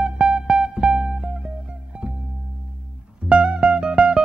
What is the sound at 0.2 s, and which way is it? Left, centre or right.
Music, right.